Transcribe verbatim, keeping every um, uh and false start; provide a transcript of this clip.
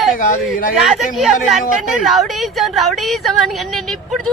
రాజకీయంలో అంటేనే rowdyism rowdyism అని నేను ఇప్పుడు.